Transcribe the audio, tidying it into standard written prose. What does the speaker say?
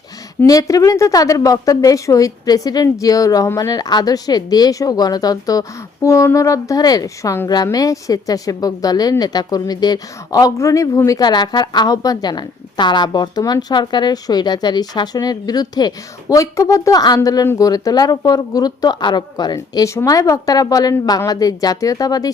নেতৃবৃন্দ তাদের বক্তব্যে শহীদ প্রেসিডেন্ট জিয়াউর রহমানের আদর্শে দেশ ও গণতন্ত্র পুনরুদ্ধারের সংগ্রামে স্বেচ্ছাসেবক দলের নেতাকর্মীদের অগ্রণী ভূমিকা রাখার আহ্বান জানান। তারা বর্তমান সরকারের স্বৈরাচারী শাসনের বিরুদ্ধে ঐক্যবদ্ধ আন্দোলন গড়ে তোলার উপর গুরুত্ব আরোপ করেন। এ সময় বক্তারা বলেন, বাংলাদেশ জাতীয়তাবাদী।